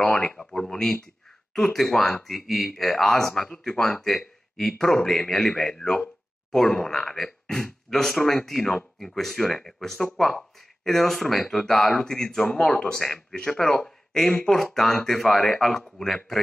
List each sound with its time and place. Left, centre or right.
0.0 s speech: centre